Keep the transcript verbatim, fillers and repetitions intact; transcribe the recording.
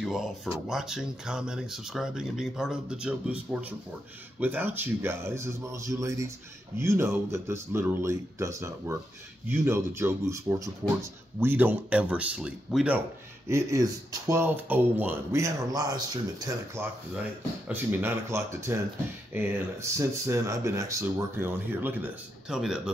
You all for watching, commenting, subscribing, and being part of the Jobu Sports Report. Without you guys, as well as you ladies, you know that this literally does not work. You know the Jobu Sports Reports, we don't ever sleep. We don't. It is twelve oh one. We had our live stream at ten o'clock tonight, excuse me, nine o'clock to ten. And since then, I've been actually working on here. Look at this. Tell me that.